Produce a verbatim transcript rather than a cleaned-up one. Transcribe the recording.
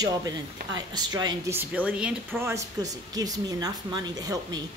Job in an Australian Disability Enterprise because it gives me enough money to help me.